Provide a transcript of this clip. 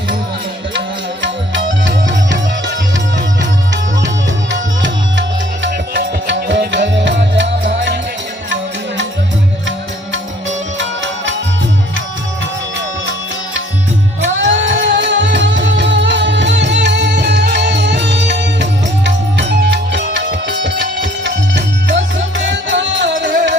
દરવાજા ભાઈ. દસમે દ્વારે.